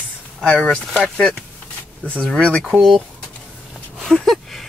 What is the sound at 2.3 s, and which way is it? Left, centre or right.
Speech, centre.